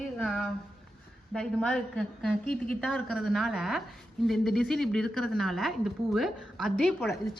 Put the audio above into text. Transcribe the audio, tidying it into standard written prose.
இது மாதிரி கீத்து கீத்தாக இருக்கிறதுனால இந்த டிசைன் இப்படி இருக்கிறதுனால இந்த பூவு அதே போல் இது.